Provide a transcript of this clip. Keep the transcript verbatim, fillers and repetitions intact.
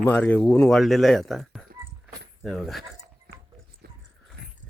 मार्ग आहे. ऊन वाढलेलं आहे आता. हे बघा.